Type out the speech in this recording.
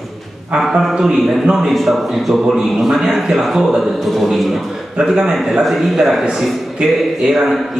A partorire non il topolino, ma neanche la coda del topolino. Praticamente la delibera che era